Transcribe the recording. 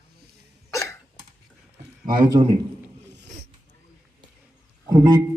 আয়োজনে খুবই।